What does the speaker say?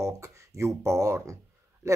YouPorn. Le